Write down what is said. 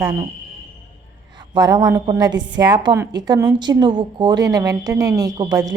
వరం అనుకున్నది శాపం. ఇక నుంచి నువ్వు కోరిన వెంటనే నీకు బదిలీ.